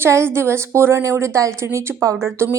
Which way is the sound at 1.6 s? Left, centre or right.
Right.